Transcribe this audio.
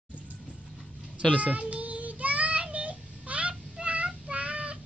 சொல்லு சார்.